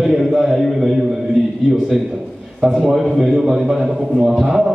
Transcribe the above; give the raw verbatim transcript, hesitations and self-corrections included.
Ya wilaya iwe na hiyo nanili hiyo center, lazima wawepo maeneo mbalimbali ambapo kuna wataalamu.